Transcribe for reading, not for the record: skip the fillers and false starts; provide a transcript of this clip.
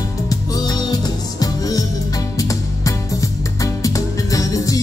Oh,